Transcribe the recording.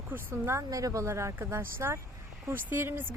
Kursundan merhabalar arkadaşlar. Kursiyerimiz.